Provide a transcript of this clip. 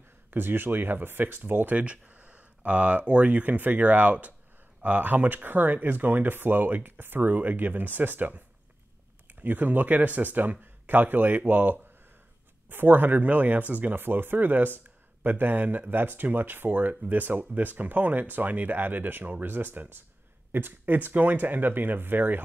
because usually you have a fixed voltage, or you can figure out how much current is going to flow through a given system. You can look at a system, calculate, well, 400 milliamps is going to flow through this, but then that's too much for this component, so I need to add additional resistance. It's going to end up being a very